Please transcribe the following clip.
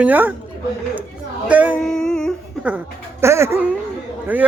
냐? 땡! 땡!